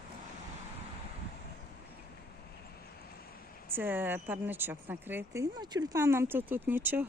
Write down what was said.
Це парничок накритий. Ну, тюльпанам то тут нічого.